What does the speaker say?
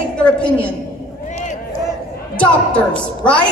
Their opinion? Doctors, right?